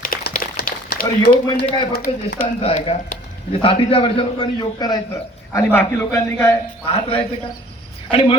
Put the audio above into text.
तर योग म्हणजे काय, फक्त ज्येष्ठांचा आहे का? म्हणजे 60च्या वर्षा लोकांनी योग करायचं आणि बाकी लोकांनी काय पाहत राहायचं का? आणि म्हणून.